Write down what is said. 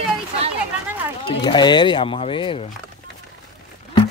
Ya era, vamos a ver.